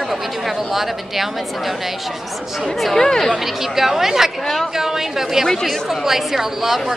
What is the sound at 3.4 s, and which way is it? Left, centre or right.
Speech, centre.